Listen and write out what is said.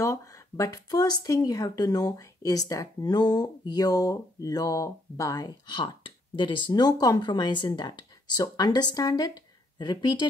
But first thing you have to know is that know your law by heart. There is no compromise in that. So understand it, repeat it.